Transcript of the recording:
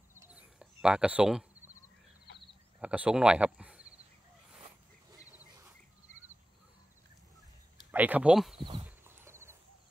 ปลากระสง ปลากระสงหน่อยครับ ไปครับผม